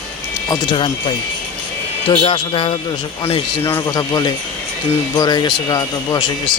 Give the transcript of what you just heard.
অত টাকা আমি পাই। তো যাওয়ার সময় দেখা যায় দর্শক অনেক অনেক কথা বলে, তুমি বড় হয়ে গেছো গা, তোমার বয়স হয়ে গেছে।